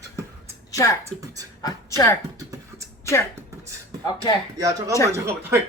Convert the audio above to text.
Check. 아, check. Check. 오케이. 야, 잠깐만, 잠깐만. 타임.